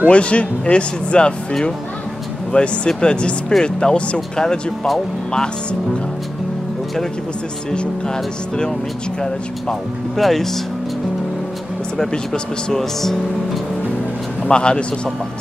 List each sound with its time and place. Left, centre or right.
0.1 s speech: left
2.5 s speech: left
7.7 s speech: left
10.1 s speech: centre
12.0 s speech: centre
14.5 s speech: left